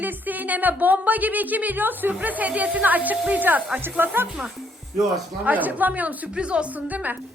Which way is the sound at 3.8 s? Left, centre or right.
Right.